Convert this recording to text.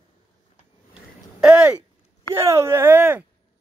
Hey, get over here!